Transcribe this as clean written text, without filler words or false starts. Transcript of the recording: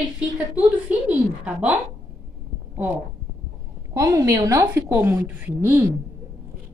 Ele fica tudo fininho, tá bom? Ó, como o meu não ficou muito fininho,